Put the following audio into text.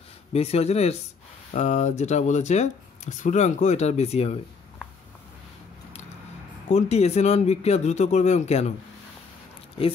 বেশি হওয়ার জন্য এর যেটা বলেছে স্ফুটনাঙ্ক এটার বেশি হবে। কোনটি SN1 বিক্রিয়া দ্রুত করবে এবং কেন?